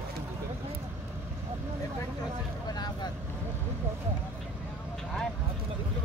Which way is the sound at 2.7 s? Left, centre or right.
Left.